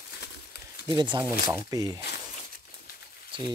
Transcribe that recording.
นี่เป็นซางหม่น2 ปี ที่